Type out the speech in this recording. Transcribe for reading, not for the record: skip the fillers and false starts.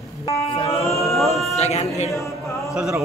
Sir जरा.